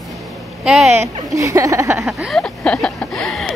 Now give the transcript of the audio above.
É.